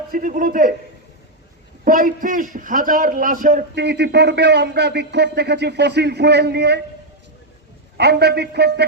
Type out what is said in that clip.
সিটিগুলোতে 35,000 লাশের ইতিপূর্বেও আমরা বিক্ষোভ দেখেছি ফসিল ফুয়েল নিয়ে, আমরা বিক্ষোভ।